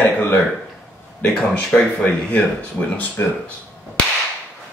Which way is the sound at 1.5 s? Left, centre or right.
Left.